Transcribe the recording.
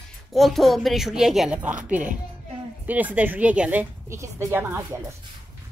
Koltuğun biri şuraya gelir bak biri. Birisi de şuraya gelir. İkisi de yanına gelir.